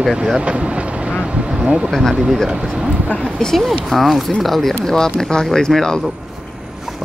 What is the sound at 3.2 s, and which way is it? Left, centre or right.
Speech, centre.